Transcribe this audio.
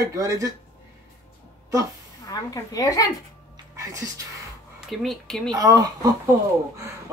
Good. It just the. I'm confusion. I just. Give me. Oh.